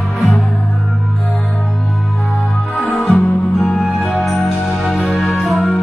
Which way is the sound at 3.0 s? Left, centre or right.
Centre.